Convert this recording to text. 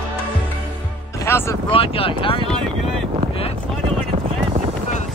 How's the ride going, Harry? So good. Yeah? It's funny when it's wet. You prefer the